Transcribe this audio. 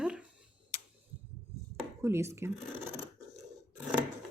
Куліски.